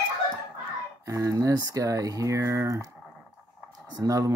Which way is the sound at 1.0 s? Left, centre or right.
Right.